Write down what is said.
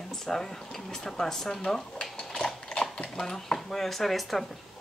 ¿Quién sabe qué me está pasando? Bueno, voy a usar esta.